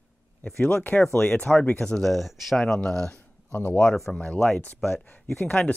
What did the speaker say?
If you look carefully, it's hard because of the shine on the water from my lights, but you can kind of